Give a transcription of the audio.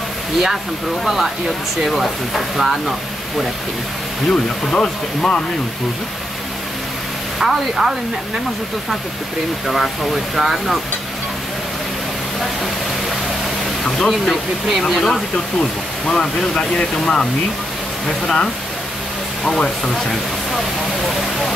I ja sam probala i oduševila sam se stvarno burektima. Ljudi, ako dolazite u Mami u Tuzlu, Ali ne može to svako pripremiti ovako, ovo je stvarno Ako dolazite u Tuzlu, moram vam prijedlog da idete u Mami restoran, ovo je savršenstvo.